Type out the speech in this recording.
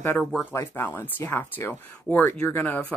Better work-life balance. You have to, or you're going to